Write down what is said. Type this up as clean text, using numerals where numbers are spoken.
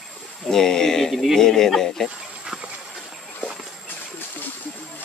នេះនេះនេះនេះ។